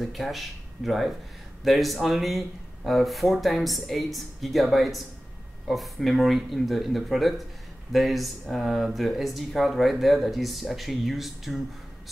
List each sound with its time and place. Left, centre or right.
0.0 s speech: centre